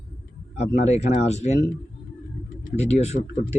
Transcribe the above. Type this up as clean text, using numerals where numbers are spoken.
আপনারা এখানে আসবেন ভিডিও শ্যুট করতে।